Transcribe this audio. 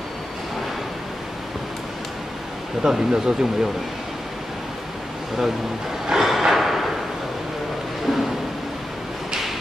调到0的时候就没有了，调到1。